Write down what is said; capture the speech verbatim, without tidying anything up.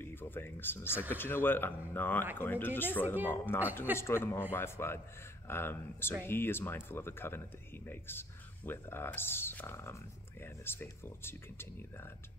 Evil things. And it's like, but you know what? I'm not, going to Not gonna do this destroy them all. I'm not going to destroy them all by flood. Um, so Right. he is mindful of the covenant that he makes with us, um, and is faithful to continue that.